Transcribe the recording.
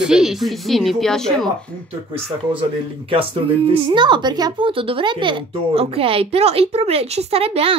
Sì, mi piace problema, appunto, è questa cosa dell'incastro del vestito. No, perché appunto dovrebbe. Ok, però il problema ci starebbe anche.